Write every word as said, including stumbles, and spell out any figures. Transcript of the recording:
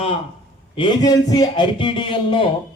Agency ఐటీడీఎల్లో.